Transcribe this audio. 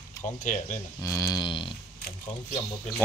ของแท้เลยนะ คันของเทียมบ่เป็น